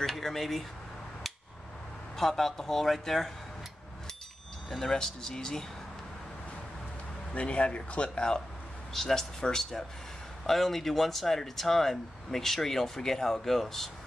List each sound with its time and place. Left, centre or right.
0.0 s speech: centre
2.1 s speech: centre
4.6 s speech: centre
7.3 s speech: left; by 13.8 s centre